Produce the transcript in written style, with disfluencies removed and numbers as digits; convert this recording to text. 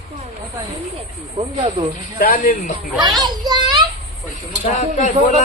कोण घ्या तो? चालेल मग. काय बोला.